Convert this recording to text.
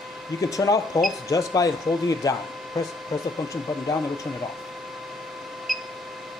You can turn off pulse just by holding it down. Press the function button down, it'll turn it off.